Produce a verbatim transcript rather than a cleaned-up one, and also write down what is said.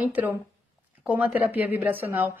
Entrou com a terapia vibracional.